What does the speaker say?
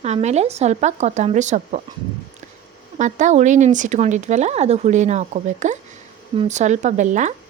ಆಮೇಲೆ ಸ್ವಲ್ಪ ಕೊತ್ತಂಬರಿ ಸೊಪ್ಪು ಮತ್ತು ಹುಳಿ ನೆನೆಸಿಟ್ಕೊಂಡಿದ್ವಲ್ಲ, ಅದು ಹುಳಿನೂ ಹಾಕ್ಕೋಬೇಕು. ಸ್ವಲ್ಪ ಬೆಲ್ಲ.